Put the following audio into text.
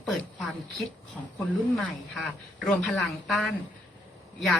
เปิดความคิดของคนรุ่นใหม่ค่ะ รวมพลังต้าน ยา